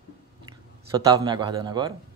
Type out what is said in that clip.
O senhor estava me aguardando agora?